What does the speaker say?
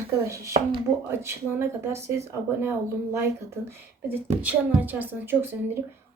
Arkadaşlar, şimdi bu açılana kadar siz abone olun, like atın. Bir de çanı açarsanız çok sevinirim.